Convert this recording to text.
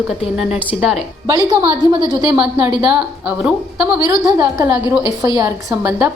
ಮಾತುಕತೆಯನ್ನ ನಡೆಸಿದ್ದಾರೆ. ಬಳಿಕ ಮಾಧ್ಯಮದ ಜೊತೆ ಮಾತನಾಡಿದ ಅವರು, ತಮ್ಮ ವಿರುದ್ಧ ದಾಖಲಾಗಿರುವ ಎಫ್ಐಆರ್ ಸಂಬಂಧ.